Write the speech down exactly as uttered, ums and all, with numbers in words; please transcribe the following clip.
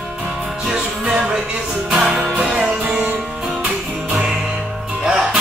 Just remember it's the life that live. Beware. Yeah.